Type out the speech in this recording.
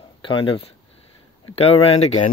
Kind of go around again.